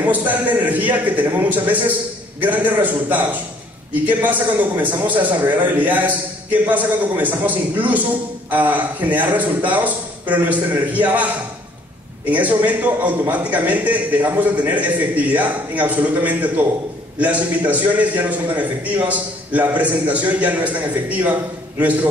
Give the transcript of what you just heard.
Tenemos tanta energía que tenemos muchas veces grandes resultados. ¿Y qué pasa cuando comenzamos a desarrollar habilidades? ¿Qué pasa cuando comenzamos incluso a generar resultados, pero nuestra energía baja? En ese momento automáticamente dejamos de tener efectividad en absolutamente todo. Las invitaciones ya no son tan efectivas, la presentación ya no es tan efectiva, nuestro